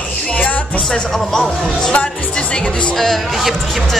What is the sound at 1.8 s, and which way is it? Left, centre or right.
Speech, left.